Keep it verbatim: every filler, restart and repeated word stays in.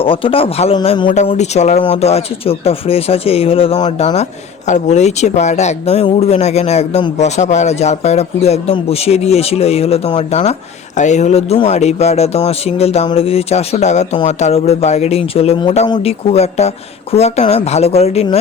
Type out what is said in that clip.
অতটাও ভালো নয়, মোটামুটি চলার মতো আছে, চোখটা ফ্রেশ আছে। এই হলো তোমার ডানা। আর বলে দিচ্ছি পায়রাটা একদমই উড়বে না কেন, একদম বসা পায়রা, যার পায়রা পুরো একদম বসিয়ে দিয়েছিল। এই হলো তোমার ডানা আর এই হলো দুম। আর এই পায়রাটা তোমার সিঙ্গেল দাম রেখেছে চারশো টাকা, তোমার তার উপরে বার্গেনিং চলে। মোটামুটি খুব একটা খুব একটা নয়, ভালো কোয়ালিটির নয়।